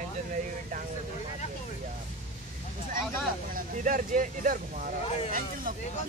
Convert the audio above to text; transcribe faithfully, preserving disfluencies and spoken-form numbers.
मेरी टांग यार। इधर जे इधर घुमा रहा है।